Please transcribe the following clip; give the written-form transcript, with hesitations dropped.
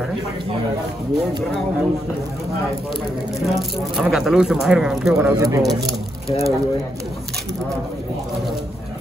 I'm got to lose to my hitter and kill what I was. Yeah, boy.